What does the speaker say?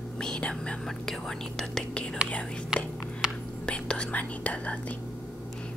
Mira, mi amor, qué bonito te quedó, ya viste. Ve tus manitas así.